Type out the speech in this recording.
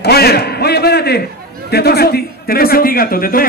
Oye, espérate. Te toca a ti, gato, te toca.